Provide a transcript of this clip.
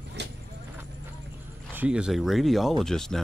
She is a radiologist now.